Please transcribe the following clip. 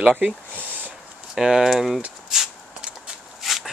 Lucky. And